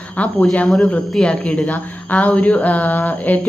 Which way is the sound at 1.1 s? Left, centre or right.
Centre.